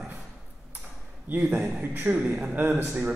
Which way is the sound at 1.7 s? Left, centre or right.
Right.